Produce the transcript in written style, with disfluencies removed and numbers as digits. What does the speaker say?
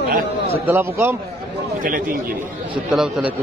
6000 وكم؟ 30 جنيه. 6030.